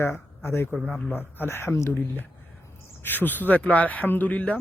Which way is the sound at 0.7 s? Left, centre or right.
Centre.